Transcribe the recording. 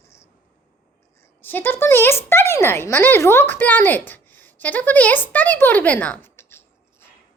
সেটার কোনো স্টারই নাই, মানে রোগ প্ল্যানেট, সেটার কোনো স্টারই পড়বে না।